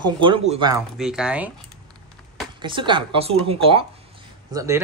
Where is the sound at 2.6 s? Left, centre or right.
Centre.